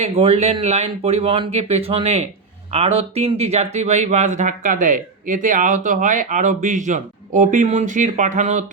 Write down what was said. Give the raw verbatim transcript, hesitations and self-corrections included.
Golden line পরিবহনকে পেছনে আরও তিনটি যাত্রীবাহী বাস ধাক্কা দেয়। এতে আহত হয় আরও বিশ জন। অপি মুন্সির পাঠানো।